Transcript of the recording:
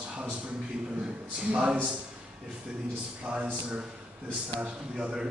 How to bring people supplies if they needed supplies or this, that and the other.